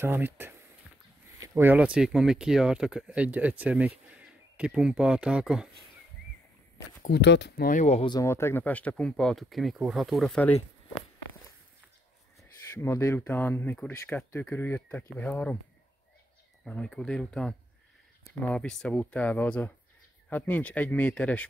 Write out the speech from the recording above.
Számít. Olyan Lacék ma még kijártak, egyszer még kipumpálták a kutat. Ma jó a hozam, a tegnap este pumpáltuk ki, mikor 6 óra felé. És ma délután, mikor is 2 körül jöttek ki, vagy 3. Már amikor délután. És már vissza volt telve az a... Hát nincs egy méteres.